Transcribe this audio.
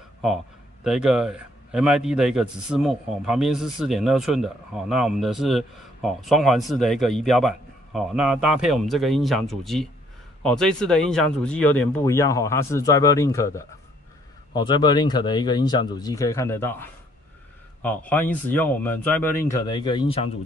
哦的一个 MID 的一个指示幕哦，旁边是4.2寸的哦，那我们的是哦双环式的一个仪表板哦，那搭配我们这个音响主机哦，这一次的音响主机有点不一样哦，它是 Driver Link 的哦，Driver Link 的一个音响主机可以看得到，好，欢迎使用我们 Driver Link 的一个音响主。